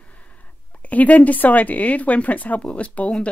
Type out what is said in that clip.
He then decided when Prince Albert was born that